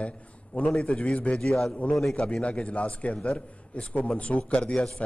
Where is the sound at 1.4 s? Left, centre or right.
Centre.